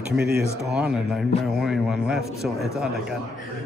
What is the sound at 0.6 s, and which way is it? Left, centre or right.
A man's voice, centre.